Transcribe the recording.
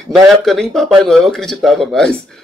Na época nem Papai Noel eu acreditava mais.